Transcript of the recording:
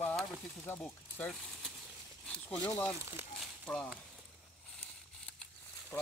A árvore tem que fazer a boca, certo? Você escolheu o lado para